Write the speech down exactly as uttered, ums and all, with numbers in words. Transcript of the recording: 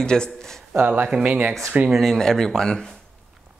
Just uh, like a maniac scream your name to everyone.